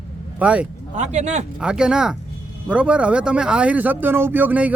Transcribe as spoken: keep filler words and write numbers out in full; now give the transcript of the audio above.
ભાઈ? હા કે ના? હા કે ના? બરોબર. હવે તમે આહિર શબ્દનો ઉપયોગ નહીં.